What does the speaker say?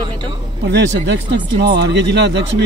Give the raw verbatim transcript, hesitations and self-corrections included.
प्रदेश अध्यक्ष तक चुनाव हार गए, जिला अध्यक्ष भी।